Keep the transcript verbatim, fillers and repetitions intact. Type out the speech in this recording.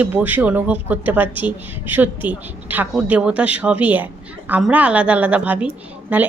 বসে অনুভব করতে পারছি, সত্যি ঠাকুর দেবতা সবই এক, আমরা আলাদা আলাদা ভাবি, নাহলে।